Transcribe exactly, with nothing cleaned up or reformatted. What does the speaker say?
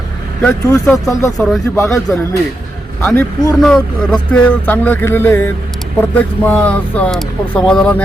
त्या चोवीस तास चालतात, सर्वांची बागायत झालेली आहे आणि पूर्ण रस्ते चांगले केलेले आहेत. प्रत्येक मा- स- समाजाला.